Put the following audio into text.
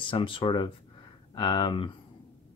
Some sort of